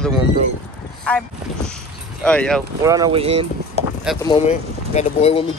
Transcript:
Other one, bro. All right, yo, we're on our way in at the moment. Got the boy with me.